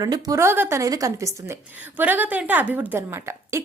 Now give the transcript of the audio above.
పురోగతి అనేది కనిపిస్తుంది. పురోగతి అంటే అభివృద్ధి అనమాట.